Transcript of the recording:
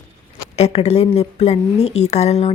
ఎక్కడ లేని నొప్పులన్నీ ఈ కాలంలో.